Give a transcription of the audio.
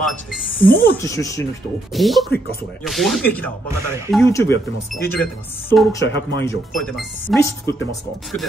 マーチです。マーチ出身の人？高学歴かそれ。いや、高学歴だわ、バカ誰が。 YouTube やってますか？ YouTube やってます。登録者100万以上。超えてます。飯作ってますか？作って。